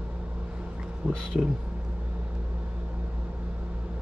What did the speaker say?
Listed.